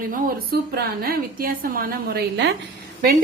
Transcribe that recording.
ஒரு சூப்பரான வித்தியாசமான முறையில்.